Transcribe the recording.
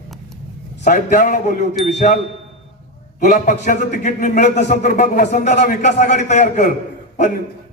साहेब त्यावेळेला बोलले होते, विशाल, तुला पक्षाचं तिकीट मिळत नसेल तर बघ, वसंतदादा विकास आघाडी तयार कर, पण.